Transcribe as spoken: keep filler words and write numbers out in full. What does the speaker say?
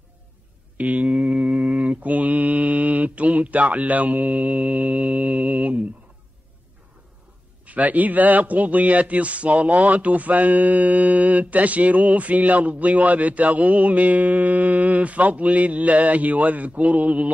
إن كنتم تعلمون. فإذا قضيت الصلاة فانتشروا في الأرض وابتغوا من فضل الله واذكروا الله.